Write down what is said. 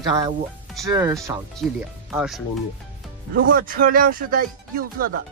障碍物至少距离20厘米。如果车辆是在右侧的。